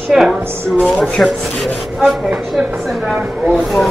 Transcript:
Chips. The chips, yeah. Okay, chips and a roll.